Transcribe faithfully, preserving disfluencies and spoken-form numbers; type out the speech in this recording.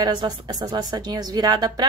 Essas laçadinhas viradas pra